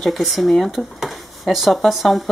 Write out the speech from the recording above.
De aquecimento, é só passar um